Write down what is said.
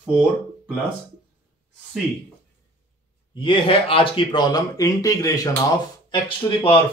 4 plus c। ये है आज की problem, integration of x to the power।